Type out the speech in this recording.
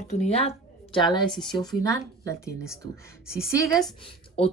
Oportunidad, ya la decisión final la tienes tú. Si sigues o